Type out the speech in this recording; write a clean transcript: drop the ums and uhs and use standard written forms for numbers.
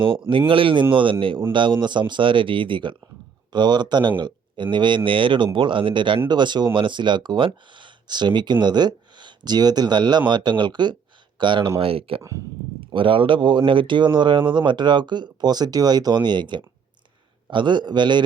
നിങ്ങളിൽ നിന്നോ തന്നെ ഉണ്ടാകുന്ന സംസാര രീതികൾ, പ്രവർത്തനങ്ങൾ എന്നിവയെ നേരിടുമ്പോൾ അതിൻ്റെ രണ്ട് വശവും മനസ്സിലാക്കുവാൻ ശ്രമിക്കുന്നത് ജീവിതത്തിൽ നല്ല മാറ്റങ്ങൾക്ക് കാരണമായേക്കാം. ഒരാളുടെ നെഗറ്റീവ് എന്ന് പറയുന്നത് മറ്റൊരാൾക്ക് പോസിറ്റീവായി തോന്നിയേക്കാം. അത്.